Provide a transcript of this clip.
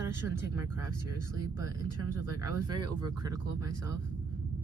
I shouldn't take my craft seriously, but in terms of like, I was very overcritical of myself.